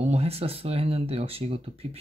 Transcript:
뭐뭐 했었어 했는데 역시 이것도 PP.